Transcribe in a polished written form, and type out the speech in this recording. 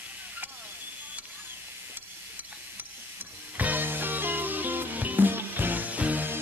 (no speech)